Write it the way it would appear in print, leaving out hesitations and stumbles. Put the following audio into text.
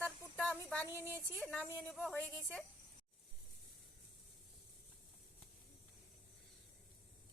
তার পুরটা আমি বানিয়ে নিয়েছি, নামিয়ে নেব, হয়ে গেছে।